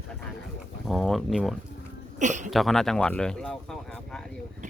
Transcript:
ประธาน อ๋อ นี่หมด เจ้าคณะจังหวัดเลย เราเข้าหาพระอยู่